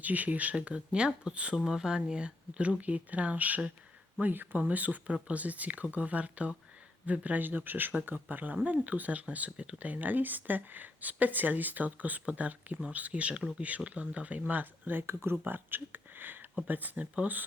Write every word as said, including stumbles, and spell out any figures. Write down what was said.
Dzisiejszego dnia podsumowanie drugiej transzy moich pomysłów, propozycji, kogo warto wybrać do przyszłego parlamentu. Zerknę sobie tutaj na listę. Specjalista od gospodarki morskiej, żeglugi śródlądowej Marek Gróbarczyk, obecny poseł.